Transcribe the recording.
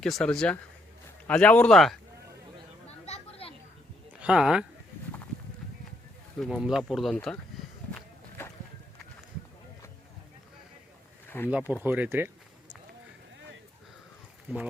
ಸರ್ಜಾ ಅದು ಯಾವ ಊರ್ದ? ಹಾಂ, ಇದು ಮಮದಾಪುರದಂತ. ಮಮದಾಪುರ ಹೋರಿ ಐತ್ರಿ.